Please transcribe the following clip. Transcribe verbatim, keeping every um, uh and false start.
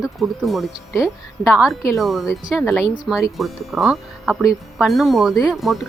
கொடுத்து முடிச்சுட்டு டார்க் எல்லோவை வச்சு அந்த லைன்ஸ் மாதிரி கொடுத்துக்கிறோம். அப்படி பண்ணும்போது மொட்டு.